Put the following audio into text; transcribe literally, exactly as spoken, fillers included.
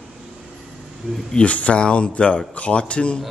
You found the cotton.